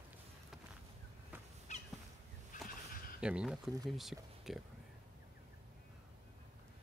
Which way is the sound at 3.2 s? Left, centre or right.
Centre.